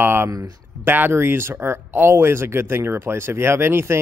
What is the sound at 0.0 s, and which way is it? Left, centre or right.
Speech, right.